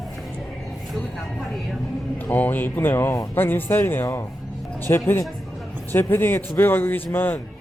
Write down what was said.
여기 나팔이에요. 예, 이쁘네요. 딱 님 스타일이네요. 제 패딩의 2배 가격이지만.